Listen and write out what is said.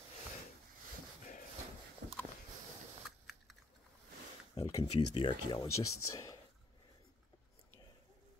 That'll confuse the archaeologists.